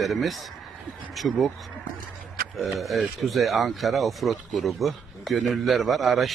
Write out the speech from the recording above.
Çubuk, evet, Kuzey Ankara Offroad grubu. Gönüllüler var. Araç.